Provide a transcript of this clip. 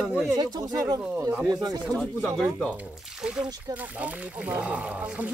새총처럼 세상에 30분도 안 걸렸다. 고정시켜놓고.